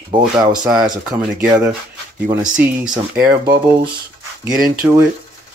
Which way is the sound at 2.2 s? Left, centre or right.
Centre.